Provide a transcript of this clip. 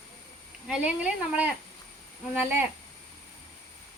അല്ലെങ്കിൽ നമ്മളെ നല്ല.